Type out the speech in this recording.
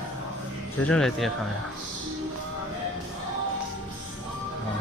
在这个地方呀。